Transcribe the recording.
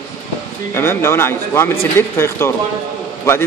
تمام، لو أنا عايزه، واعمل select هيختاره. وبعدين.